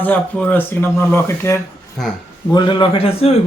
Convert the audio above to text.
যে আপুর আছে কিনা আপনার লকেটের, হ্যাঁ, গোল্ডেন লকেট আছে, ওই।